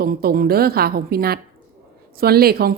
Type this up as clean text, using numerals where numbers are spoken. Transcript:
ตรงๆ เด้อค่ะของพี่นัท ส่วนเลขของ